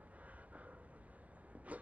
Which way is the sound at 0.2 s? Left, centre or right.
Right.